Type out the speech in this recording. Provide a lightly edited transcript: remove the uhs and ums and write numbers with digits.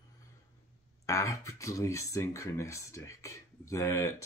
aptly synchronistic that